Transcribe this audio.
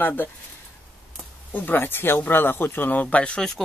Надо убрать. Я убрала, хоть он большой, сколько.